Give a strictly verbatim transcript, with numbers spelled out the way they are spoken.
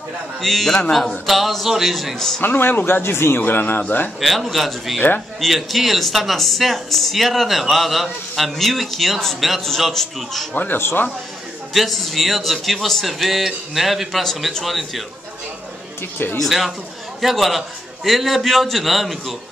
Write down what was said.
E Granada. Voltar às origens. Mas não é lugar de vinho, Granada, é? É lugar de vinho. É? E aqui ele está na Sierra Nevada, a mil e quinhentos metros de altitude. Olha só. Desses vinhedos aqui você vê neve praticamente o ano inteiro. O que que é isso? Certo? E agora, ele é biodinâmico.